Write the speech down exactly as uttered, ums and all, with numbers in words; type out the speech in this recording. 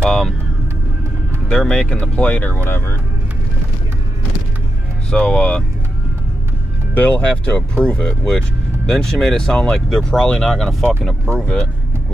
Um, they're making the plate or whatever. So, uh, they'll have to approve it, which then she made it sound like they're probably not gonna fucking approve it.